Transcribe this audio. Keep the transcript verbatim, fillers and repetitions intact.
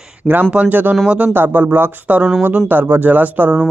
গ্রাম পঞ্চায়েত অনুমোদন, তারপর ব্লক স্তর অনুমোদন, তারপর জেলা স্তর অনুমোদন।